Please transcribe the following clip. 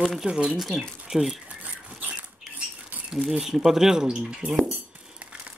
Довольно тяжеленькая. Что здесь? Надеюсь, не подрезал ничего.